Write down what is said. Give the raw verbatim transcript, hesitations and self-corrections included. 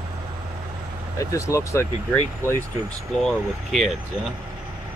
That just looks like a great place to explore with kids, huh?